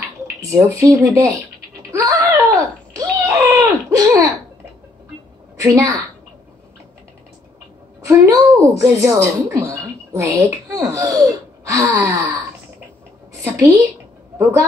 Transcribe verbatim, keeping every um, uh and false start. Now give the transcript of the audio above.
Zilfi Wibe. Krina. Krino Gazo. Leg. Ha. Sapi? Bruga.